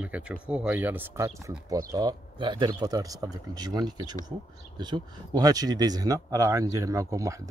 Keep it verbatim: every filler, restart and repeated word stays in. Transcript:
كما كتشوفوا هي لصقات في البواطه، بعد البواطه لصقات داك ال joint اللي كتشوفوا. وهادشي اللي دايز هنا راه غندير معكم واحد.